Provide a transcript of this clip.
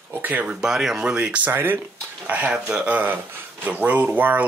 Okay, everybody, I'm really excited. I have the Rode Wireless.